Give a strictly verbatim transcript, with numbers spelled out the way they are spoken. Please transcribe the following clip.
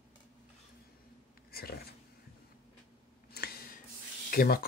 Cerrado. ¿Qué más